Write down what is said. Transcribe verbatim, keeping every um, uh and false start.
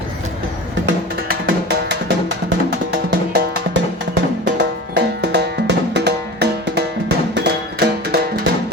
(no speech)